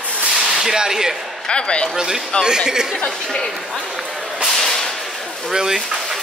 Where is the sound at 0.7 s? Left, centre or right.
Centre.